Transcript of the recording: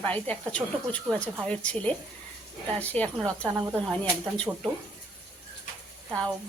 বাড়িতে একটা ছোট্ট পুচকু আছে, ভাইয়ের ছেলে, তা সে এখন রথ টানার মতন হয়নি, একদম ছোট। তাও।